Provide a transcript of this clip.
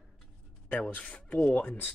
There was 4